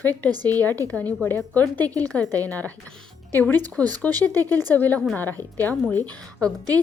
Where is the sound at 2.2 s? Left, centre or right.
Right.